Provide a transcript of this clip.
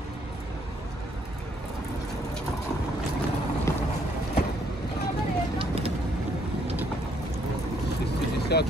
60.